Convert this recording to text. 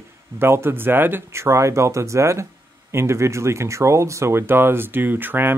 Belted Z, tri-belted Z, individually controlled, so it does do tram